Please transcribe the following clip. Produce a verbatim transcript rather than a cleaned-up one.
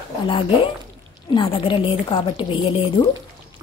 అలాగే నా దగ్గర లేదు కాబట్టి వేయలేదు.